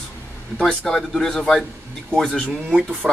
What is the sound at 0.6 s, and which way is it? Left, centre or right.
Speech, centre.